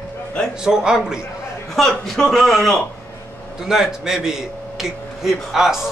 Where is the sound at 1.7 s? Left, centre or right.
Centre.